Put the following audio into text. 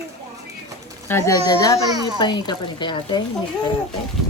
Ah, da, da, da, pahingi, pahingi ka pa rin kay ate. Hingi ka kay ate.